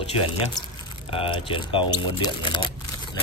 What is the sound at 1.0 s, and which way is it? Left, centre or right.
Speech, centre.